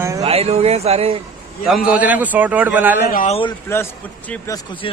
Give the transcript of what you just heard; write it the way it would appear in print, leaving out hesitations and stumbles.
भाई लोग हैं सारे, तो हम सोच रहे हैं कुछ शॉर्ट वॉर्ट बना लें। राहुल प्लस पुच्ची प्लस खुशी।